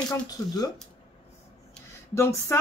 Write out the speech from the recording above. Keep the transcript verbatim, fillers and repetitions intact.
Cinquante-deux. Donc ça,